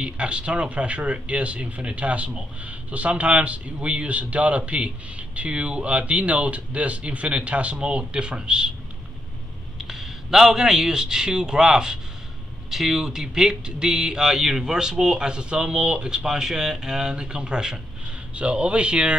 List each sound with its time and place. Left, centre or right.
0.0 s speech: right
8.0 s speech: right
9.8 s a man's voice: centre; by 16.3 s right
16.3 s a man's voice: centre; by 19.1 s right